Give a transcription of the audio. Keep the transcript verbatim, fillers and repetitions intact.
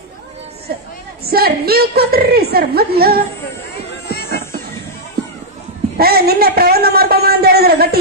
Sir, ನೀವು ಕುಂದ್ರಿ sir ಮೊದ್ಲು. ಏ, ನಿನ್ನೆ ಪ್ರಬಂಧ ಮಾಡ್ಕೊಂಬ ಅಂತ ಹೇಳಿದ್ರೆ ಗಟ್ಟಿ.